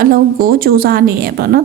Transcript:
အလုပ်ကိုစူးစမ်းနေရပေါ့နော်။